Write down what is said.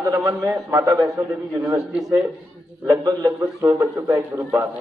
रमन में माता वैष्णो देवी यूनिवर्सिटी से लगभग 100 बच्चों का एक ग्रुप बाहर।